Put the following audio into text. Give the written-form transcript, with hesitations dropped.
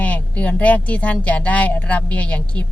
ก เดือนแรกที่ท่านจะได้รับเบี้ยยังชีพ